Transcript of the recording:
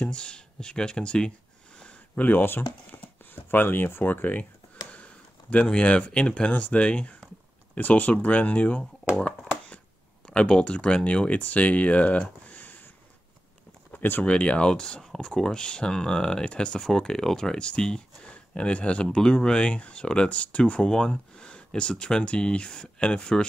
As you guys can see, really awesome. Finally in 4K. Then we have Independence Day. It's also brand new, or I bought this brand new. It's already out, of course, and it has the 4K Ultra HD, and it has a Blu-ray, so that's 2 for 1. It's the 20th anniversary.